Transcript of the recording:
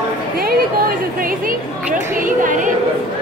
There you go. Is it crazy? You're okay, you got it.